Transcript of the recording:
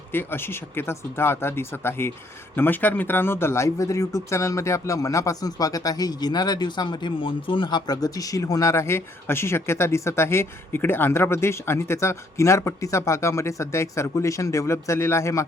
ते अशी शक्यता सुद्धा आता दिसत आहे. नमस्कार मित्रांनो, the live weather YouTube चॅनलमध्ये आपलं मनापासून स्वागत आहे. येणाऱ्या दिवसामध्ये मान्सून हा प्रगतिशील होणार आहे अशी शक्यता दिसत आहे. इकडे आंध्र प्रदेश आणि त्याचा किनारपट्टीचा भागामध्ये सध्या एक सर्क्युलेशन डेव्हलप झालेलं आहे.